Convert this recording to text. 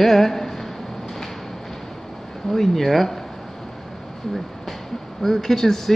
Yet. Not yet. Look at the kitchen sink.